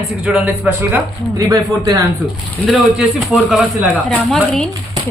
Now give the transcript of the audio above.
చూడండి, స్పెషల్ గా 3/4 హ్యాండ్స్. ఇందులో వచ్చేసి ఫోర్ కలర్స్ ఇలాగా. రామా గ్రీన్.